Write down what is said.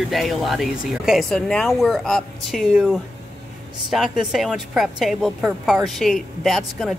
Your day a lot easier. Okay, so now we're up to stock the sandwich prep table per par sheet. That's going to